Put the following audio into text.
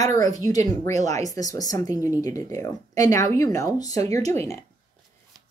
Matter of you didn't realize this was something you needed to do. And now you know, so you're doing it.